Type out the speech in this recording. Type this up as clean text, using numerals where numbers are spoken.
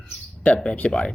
tab ပဲဖြစ်ပါတယ်။